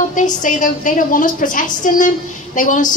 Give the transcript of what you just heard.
This. They don't want us protesting them. They want us